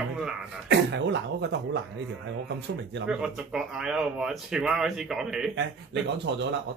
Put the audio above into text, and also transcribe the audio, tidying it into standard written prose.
咁難啊！係好難，我覺得好難呢條係我咁聰明至諗到。不如我逐個嗌啦，好唔好啊？荃灣開始講起。你講錯咗啦，我。